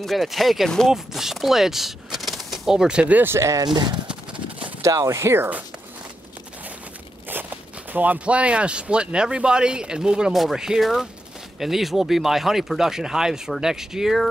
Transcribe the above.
I'm going to take and move the splits over to this end down here. So I'm planning on splitting everybody and moving them over here. And these will be my honey production hives for next year.